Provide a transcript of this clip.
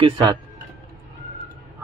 के साथ।